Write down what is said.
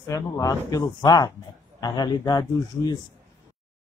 Foi anulado pelo VAR, né? Na realidade, o juiz.